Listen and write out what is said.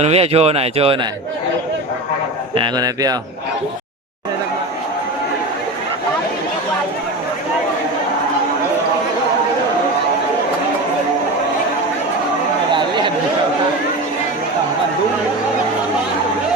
คุณเปี้ยวโชว์หน่อย โชว์หน่อย คุณนายเปี้ยว